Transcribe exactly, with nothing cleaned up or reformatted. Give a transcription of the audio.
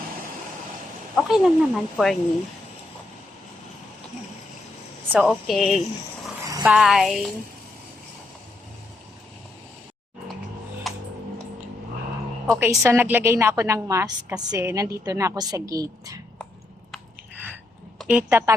Okay lang naman for me. So, okay. Bye. Okay, so naglagay na ako ng mask kasi nandito na ako sa gate. Itatag